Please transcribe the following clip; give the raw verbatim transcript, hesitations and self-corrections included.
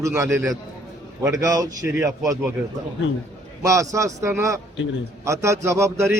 निवडून आलेले आहेत, वडगाव शेरी अपवाद वगळता. मग असं असताना आता जबाबदारी.